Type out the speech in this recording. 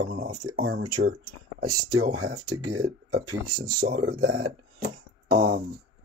Coming off the armature. I still have to get a piece and solder that.